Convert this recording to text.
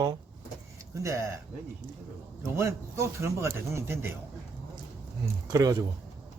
근데 요번에 또 트럼프가 대통령 된대요. 그래가지고.